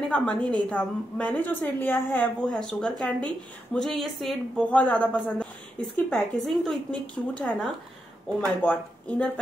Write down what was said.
का मन ही नहीं था। मैंने जो शेड लिया है वो है शुगर कैंडी। मुझे ये शेड बहुत ज़्यादा पसंद है। इसकी पैकेजिंग तो इतनी क्यूट है ना, ओ my God. Inner.